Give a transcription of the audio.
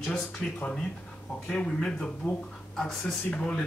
Just click on it. Okay, we made the book accessible.